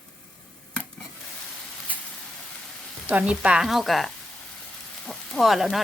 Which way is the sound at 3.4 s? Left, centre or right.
Centre.